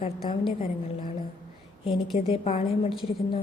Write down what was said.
കർത്താവിന്റെ കരങ്ങളിലാണ്. എനിക്കെതിരെ പാളയമടിച്ചിരിക്കുന്ന.